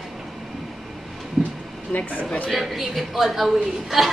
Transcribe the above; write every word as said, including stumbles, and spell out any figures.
Next question. Give it all away.